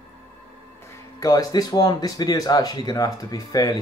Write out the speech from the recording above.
Guys, this video is actually going to have to be fairly